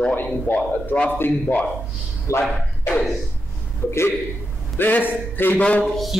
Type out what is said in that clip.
Drawing board, a drafting board, like this. Okay, this table.